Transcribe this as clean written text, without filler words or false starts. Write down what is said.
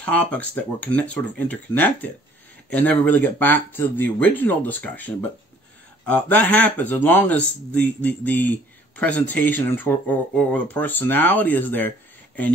Topics that were sort of interconnected and never really get back to the original discussion. But that happens as long as the presentation or the personality is there, and